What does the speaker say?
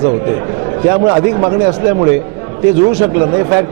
होते, त्यामुळे अधिक मागणी असल्यामुळे ते जुळू शकलं नाही. फॅक्ट.